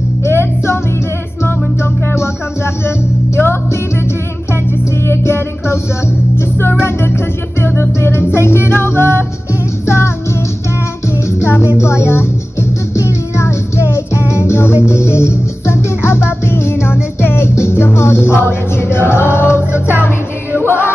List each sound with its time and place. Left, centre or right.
0.2 s music: left
5.0 s music: left
6.8 s music: left
11.2 s music: left